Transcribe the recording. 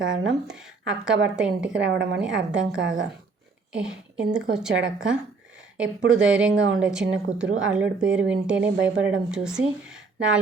కారణం అక్క భర్త ఇంటికి రావడం అని అర్థం కాగా. ఎందుకు వచ్చాడక్క? ఎప్పుడు ధైర్యంగా ఉండే చిన్న కూతురు అల్లుడి పేరు వింటేనే భయపడడం చూసి.